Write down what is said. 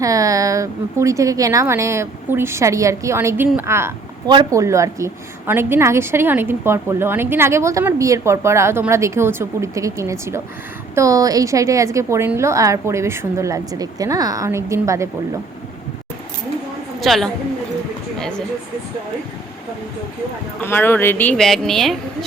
পুরী থেকে কেনা, মানে পুরীর শাড়ি আর কি। অনেক দিন পর পরলো আর কি, অনেক দিন আগের শাড়ি অনেক দিন পর পরলো। অনেক দিন আগে বলতে আমার বিয়ের পর পর, তোমরা দেখেওছো পুরীর থেকে কিনেছিল। তো এই শাড়িটাই আজকে পরে নিল, আর পরে বেশ সুন্দর লাগছে দেখতে না, অনেক দিন বাদে পরলো। চলো, আমারও রেডি ব্যাগ নিয়ে।